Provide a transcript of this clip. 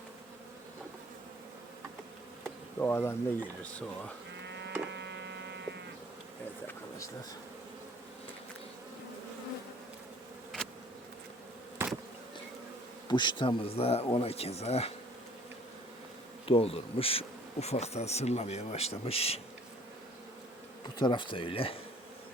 Doğadan ne gelirse o. Evet arkadaşlar. Bu çıtamız da ona keza doldurmuş. Ufaktan sırlamaya başlamış. Bu tarafta öyle.